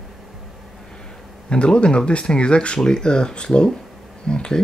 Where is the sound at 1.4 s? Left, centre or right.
Left.